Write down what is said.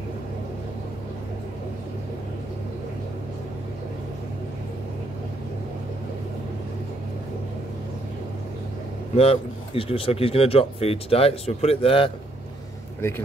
No, he's going to drop feed today, so we put it there, and he can